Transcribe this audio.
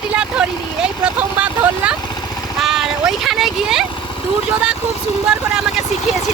ধরিনি, এই প্রথমবার ধরলাম। আর ওইখানে গিয়ে দুর্যোধা খুব সুন্দর করে আমাকে শিখিয়েছিল।